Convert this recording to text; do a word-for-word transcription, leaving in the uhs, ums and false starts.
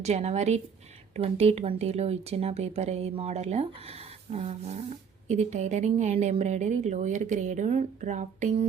జనవరి twenty ట్వంటీలో ఇచ్చిన paper ఈ మోడల్. ఇది tailoring and embroidery lower grade drafting.